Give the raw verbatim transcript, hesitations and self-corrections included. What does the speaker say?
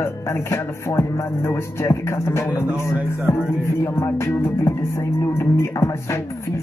Out in California, my newest jacket cost a Mona Lisa. Louis V on my jewelry, this ain't new to me. I might swipe a Visa.